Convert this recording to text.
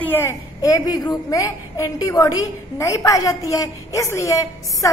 है। AB group में antibody नहीं पाई जाती है, इसलिए।